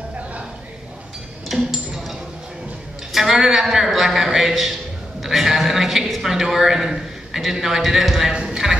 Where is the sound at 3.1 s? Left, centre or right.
Centre.